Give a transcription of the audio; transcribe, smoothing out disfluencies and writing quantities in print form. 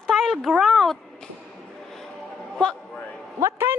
Tile grout. What kind?